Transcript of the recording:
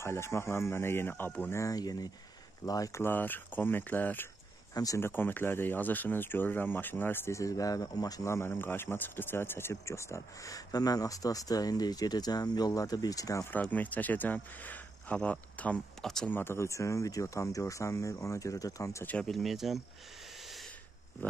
Paylaşmaqla mənə yeni abunə, yeni like'lar, kommentlər, həmçinin də kommentlərdə yazırsınız, görürəm maşınlar istəyirsiniz və o maşınlar mənim qarşıma çıxdıqca çəkib göstərir. Və mən asta-asta indi gedəcəm, yollarda bir-iki dənə fraqment çəkəcəm. Hava tam açılmadığı üçün video tam görsənmir, ona görə də tam çəkə bilməyəcəm. Və